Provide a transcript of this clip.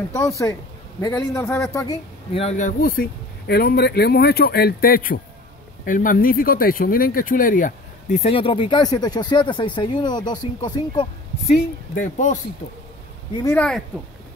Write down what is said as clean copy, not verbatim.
Entonces, ve qué lindo se ve esto aquí. Mira el jacuzzi. El hombre, le hemos hecho el techo. El magnífico techo. Miren qué chulería. Diseño tropical, 787-661-2255, sin depósito. Y mira esto.